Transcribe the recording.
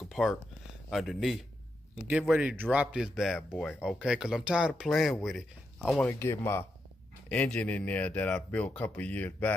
Apart underneath and get ready to drop this bad boy, okay? Because I'm tired of playing with it. I want to get my engine in there that I built a couple years back.